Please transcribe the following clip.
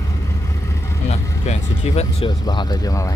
那9点17分，10月18号，再见，拜拜。